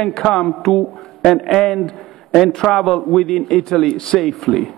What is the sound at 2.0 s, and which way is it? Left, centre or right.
A man's voice, centre.